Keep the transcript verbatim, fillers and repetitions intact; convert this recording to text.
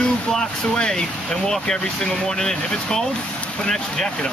Blocks away and walk every single morning in. If it's cold, put an extra jacket on.